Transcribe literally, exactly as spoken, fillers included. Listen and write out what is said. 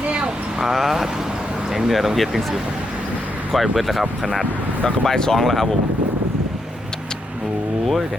แล้ว ปาด แหนงเนื้อต้องเฮ็ดจังซี่ครับ ก้อยเบิดแล้วครับ ขนาดตอนก็บ่ายสองแล้วครับผม โอ้ย